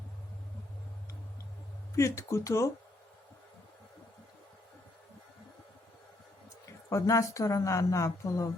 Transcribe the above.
Під кутом. Одна сторона на половину.